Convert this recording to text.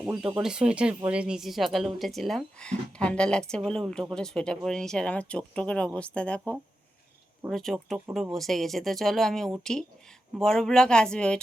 উল্টো করে সোয়েটার পরে নিয়েছি, সকালে উঠেছিলাম, ঠান্ডা লাগছে বলে উল্টো করে সোয়েটার পরে নিয়েছি। আর আমার চোখ টোকের অবস্থা দেখো, পুরো চোখ টোক পুরো বসে গেছে। তো চলো আমি উঠি, বড় ব্লগ আসবে, ওয়েট।